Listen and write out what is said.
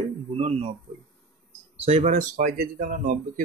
গুণন 90। সো এবারে 6 দিয়ে যদি আমরা 90কে